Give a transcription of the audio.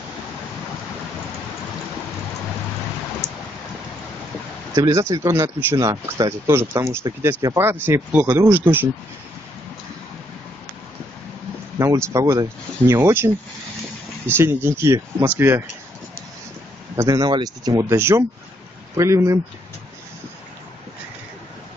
Стабилизация электронная отключена, кстати, тоже, потому что китайские аппараты с ней плохо дружат очень. На улице погода не очень. Весенние деньки в Москве ознаменовались таким вот дождем проливным.